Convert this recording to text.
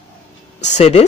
CD.